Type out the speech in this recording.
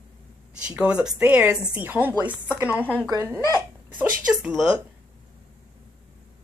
She goes upstairs and see homeboy sucking on homegirl neck. So she just look.